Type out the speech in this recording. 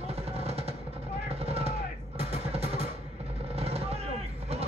Fireflies! They're running!